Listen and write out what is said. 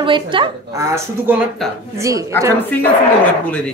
ওয়েটটা? আর শুধু গলারটা? জি। আচ্ছা, আমি single single wait বলে দিই।